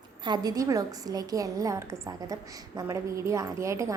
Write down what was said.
അതിഥി വ്ളോഗ്സിലേക്ക് എല്ലാവർക്കും സ്വാഗതം. നമ്മുടെ വീഡിയോ ആദ്യമായിട്ട്.